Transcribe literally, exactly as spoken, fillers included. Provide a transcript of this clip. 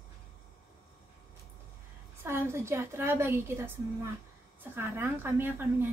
Salam sejahtera bagi kita semua. Sekarang kami akan menyanyikan.